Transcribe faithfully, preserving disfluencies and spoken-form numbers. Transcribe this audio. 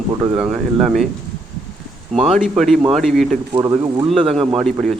போட்டிருக்கிறாங்க எல்லாமே. மாடிப்படி, மாடி வீட்டுக்கு போகிறதுக்கு உள்ளே தாங்க மாடிப்படி.